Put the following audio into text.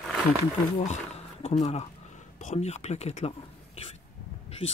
Donc on peut voir qu'on a la première plaquette là qui fait.